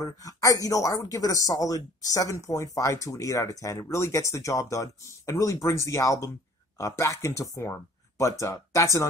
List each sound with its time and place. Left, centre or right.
0.0 s speech: left